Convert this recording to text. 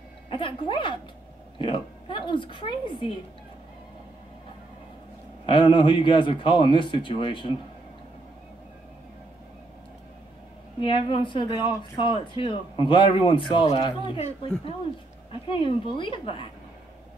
I got grabbed. Yep. That was crazy. I don't know who you guys would call in this situation. Yeah, everyone said they all saw it too. I'm glad everyone saw that. I feel like that was, I can't even believe that.